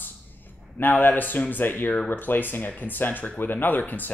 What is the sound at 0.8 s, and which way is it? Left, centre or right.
Speech, left.